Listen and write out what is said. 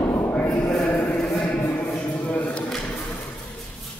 Они играли на.